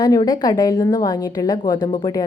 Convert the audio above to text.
ഞാനിവിടെ കടയിൽ നിന്ന് വാങ്ങിയിട്ടുള്ള ഗോതമ്പ് പൊടി.